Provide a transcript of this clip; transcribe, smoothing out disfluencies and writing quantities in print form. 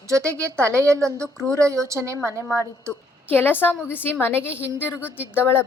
ಜೊತೆಗೆ ತಲೆಯಲ್ಲೊಂದು ಕ್ರೂರ ಯೋಚನೆ ಮನೆಮಾಡಿತ್ತು. ಕೆಲಸ ಮುಗಿಸಿ ಮನೆಗೆ ಹಿಂದಿರುಗುತ್ತಿದ್ದವಳ.